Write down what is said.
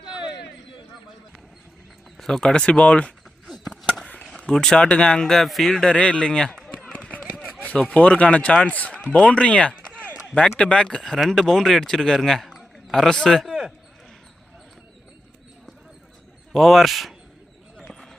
So கடைசி பால், good ஷாட்டுங்க. அங்கே ஃபீல்டரே இல்லைங்க. So ஃபோருக்கான chance, பவுண்ட்ரிங்க. Back to back ரெண்டு பவுண்ட்ரி அடிச்சிருக்காருங்க அரசு. ஓவர்.